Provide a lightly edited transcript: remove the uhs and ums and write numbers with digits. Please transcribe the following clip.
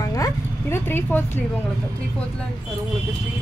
இது 3/4 ஸ்லீவ் உங்களுக்கு. 3/4 வரும் உங்களுக்கு ஸ்லீவ்.